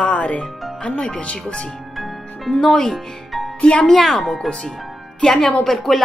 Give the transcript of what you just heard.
A noi piaci così. Noi ti amiamo così. Ti amiamo per quella.